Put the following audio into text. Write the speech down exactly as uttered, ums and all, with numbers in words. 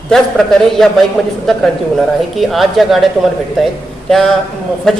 त्याच प्रकारे या बाईकमध्ये सुद्धा क्रांती होणार आहे की आज ज्या गाड्या तुम्हाला भेटत आहेत त्या फर्स्ट.